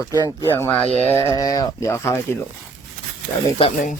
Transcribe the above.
เกลี้ยงเกลี้ยงมาแล้วเดี๋ยวเอาข้าวให้กินลูก แป๊บนึงแป๊บนึง